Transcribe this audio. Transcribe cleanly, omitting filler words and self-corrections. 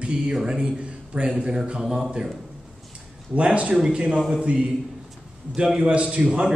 P or any brand of intercom out there. Last year we came out with the WS200.